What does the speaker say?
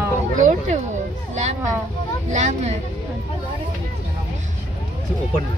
गोट है वो, लैम है, लैम है। ओपन।